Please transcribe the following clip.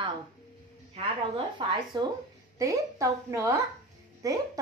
Hạ đầu gối phải xuống, tiếp tục nữa, tiếp tục.